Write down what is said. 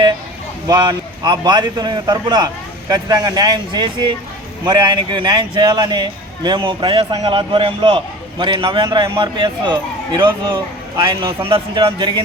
ఆ బాధితుని తరపున ఖచ్చితంగా న్యాయం చేసి మరి ఆయనకి న్యాయం చేయాలని మేము ప్రజా సంఘాల ఆధ్వర్యంలో మరి నవేంద్ర ఎంఆర్పిఎస్ ఈరోజు ఆయన్ను సందర్శించడం జరిగింది.